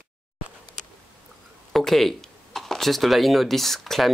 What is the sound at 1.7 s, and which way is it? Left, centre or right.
Speech, centre.